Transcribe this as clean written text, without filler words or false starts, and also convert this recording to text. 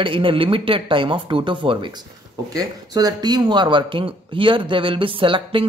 In a limited time of 2 to 4 weeks. Okay, so the team who are working here, they will be selecting